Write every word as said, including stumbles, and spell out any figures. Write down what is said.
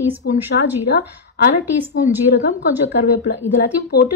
Teaspoon shahjeera, அரை teaspoon ஜீரகம், கொஞ்சம் கருவேப்பிலை, இது எல்லாத்தையும் போட்டு.